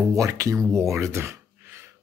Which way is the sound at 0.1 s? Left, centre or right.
Right.